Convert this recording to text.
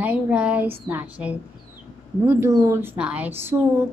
Naay rice, na siya noodles, naay soup.